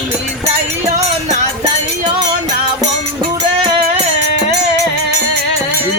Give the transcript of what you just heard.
যাইও না, যাইও না বন্ধুরে।